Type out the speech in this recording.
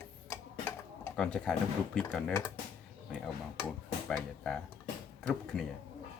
ก่อนจะขายต้องปลูกพริกก่อนเนอะไม่เอาบางปูนไปยาตา กรุบគ្នា។